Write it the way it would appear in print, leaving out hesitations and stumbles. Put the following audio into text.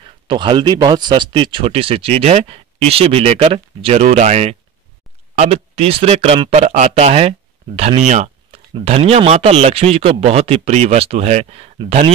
तो हल्दी बहुत सस्ती छोटी सी चीज है, इसे भी लेकर जरूर आएं। अब तीसरे क्रम पर आता है धनिया। धनिया माता लक्ष्मी जी को बहुत ही प्रिय वस्तु है। धनिया।